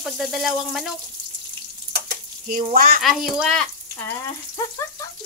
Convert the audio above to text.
Pagdadalawang manok. Hiwa. Ah, hiwa. Ah.